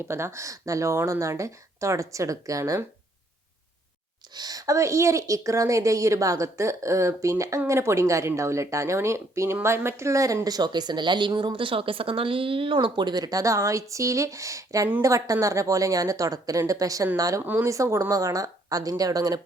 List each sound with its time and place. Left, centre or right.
0.1 s speech: right
4.4 s a woman's voice: right
18.1 s a woman's voice: right